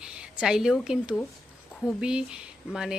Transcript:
চাইলেও কিন্তু খুবই মানে।